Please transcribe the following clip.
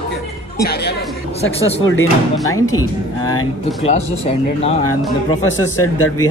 Successful day number 19, and the class just ended now, and the professor said that we